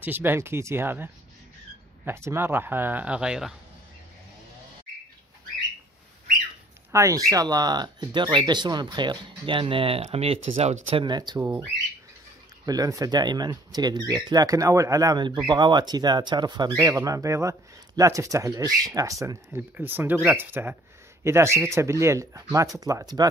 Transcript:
تشبه الكيتي هذا، احتمال راح أغيره. هاي ان شاء الله الدرة يبشرون بخير، لأن عملية التزاوج تمت والأنثى دائما تقعد البيت. لكن أول علامة الببغاوات إذا تعرفها بيضة مع بيضة لا تفتح العش، أحسن الصندوق لا تفتحه. إذا شفتها بالليل ما تطلع تبات.